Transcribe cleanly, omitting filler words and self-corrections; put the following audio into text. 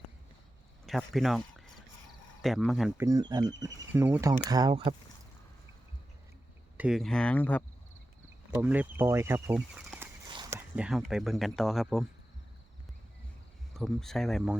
ครับพี่น้อง แต้มบางหั้นเป็นอันหนูท้องขาวครับ ถืกหางครับ ผมเลยปล่อยครับผม ไป เดี๋ยวเราไปเบิ่งกันต่อครับผม ผมใส่ไว้หม่อง